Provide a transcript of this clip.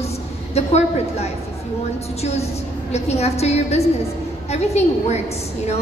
The corporate life, if you want to choose looking after your business, everything works.